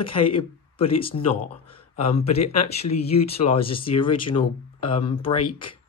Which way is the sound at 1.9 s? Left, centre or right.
Left.